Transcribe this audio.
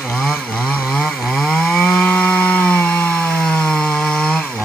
(no speech)